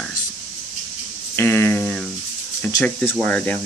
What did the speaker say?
And check this wire down.